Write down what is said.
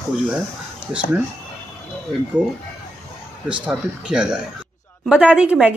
को जो है इसमें इनको स्थापित किया जाए। बता दें कि मैगी।